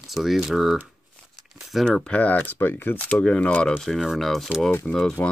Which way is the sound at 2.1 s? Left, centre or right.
Left.